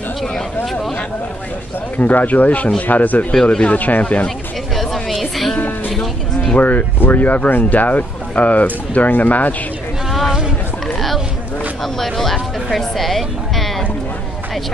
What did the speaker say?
Junior Orange Bowl. Congratulations. How does it feel to be the champion? It feels amazing. Were you ever in doubt during the match? A little after the first set, and I tried.